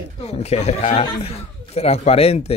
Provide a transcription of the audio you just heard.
Que, ah, transparente.